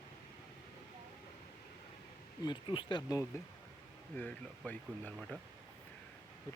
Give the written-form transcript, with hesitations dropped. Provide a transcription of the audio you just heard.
మీరు చూస్తే అర్థమవుద్ది, ఇట్లా పైకి ఉందన్నమాట.